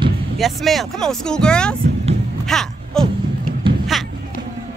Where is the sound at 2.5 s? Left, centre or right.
Centre.